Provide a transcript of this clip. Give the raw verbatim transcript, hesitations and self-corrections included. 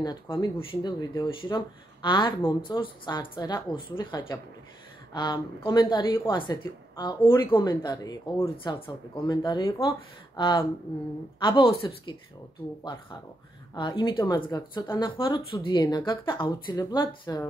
ნათქვამი გუშინდელ ვიდეოში, რომ არ მომწონს წარწერა ოსური ხაჭაპური. კომენტარი იყო ასეთი, ორი კომენტარი იყო, ორი ცალ-ცალკე კომენტარი იყო. აბა ოსებს კითხეო თუ უყვარხარო. იმიტომაც გაქვს ცოტა ნახვა, რომ ცუდი ენა გაქვს და აუცილებლად.